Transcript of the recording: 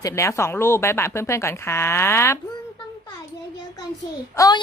เสร็จแล้วสองรูป bye bye เพื่อนๆก่อนครับ เพิ่งต้องต่อเยอะๆก่อนสิ โอ้